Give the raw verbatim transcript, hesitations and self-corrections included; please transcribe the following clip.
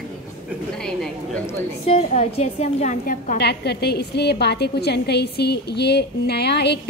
नहीं नहीं, बिल्कुल नहीं। सर, जैसे हम जानते हैं आप कॉन्ट्रैक्ट करते हैं, इसलिए ये बातें कुछ अनकही सी, ये नया एक।